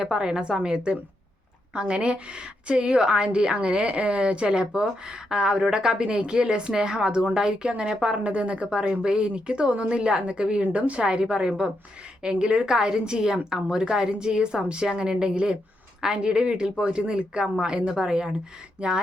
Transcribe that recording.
പറയണ സമയത്ത് അങ്ങനെ ചെയ്യോ ആൻറ്റി, അങ്ങനെ ചിലപ്പോൾ അവരോടൊക്കെ അഭിനയിക്കുകയല്ലേ സ്നേഹം, അതുകൊണ്ടായിരിക്കും അങ്ങനെ പറഞ്ഞത് എന്നൊക്കെ പറയുമ്പോൾ എനിക്ക് തോന്നുന്നില്ല എന്നൊക്കെ വീണ്ടും ശാരി പറയുമ്പോൾ എങ്കിലൊരു കാര്യം ചെയ്യാം, അമ്മ ഒരു കാര്യം ചെയ്യും, സംശയം അങ്ങനെ ഉണ്ടെങ്കിൽ ആൻറ്റിയുടെ വീട്ടിൽ പോയിട്ട് നിൽക്കുക അമ്മ എന്ന് പറയാണ്. ഞാൻ.